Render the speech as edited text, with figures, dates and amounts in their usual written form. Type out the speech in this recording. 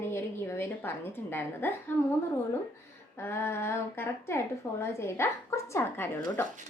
ഈ ഒരു ഗീവ് അവേയിൽ പറഞ്ഞിട്ടുണ്ടായിരുന്നത്. ആ 3 റൂളും കറക്റ്റായിട്ട് ഫോളോ ചെയ്ത കുറച്ച് ആൾക്കാരേ ഉള്ളൂ കേട്ടോ.